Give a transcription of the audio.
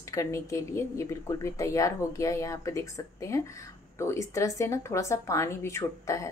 करने के लिए। ये बिल्कुल भी तैयार हो गया है, यहाँ पे देख सकते हैं। तो इस तरह से ना थोड़ा सा पानी भी छूटता है।